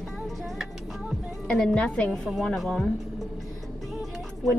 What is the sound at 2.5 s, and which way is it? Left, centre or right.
Speech, centre.